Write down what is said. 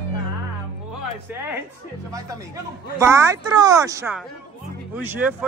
Ah, amor, gente. Você vai também. Vai, trouxa! O G foi.